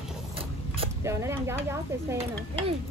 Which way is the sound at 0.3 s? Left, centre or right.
Centre.